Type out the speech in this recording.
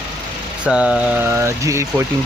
Sa GA14.